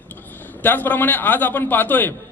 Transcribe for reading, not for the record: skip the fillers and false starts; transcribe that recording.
त्याचप्रमाणे आज आपण पाहतोय.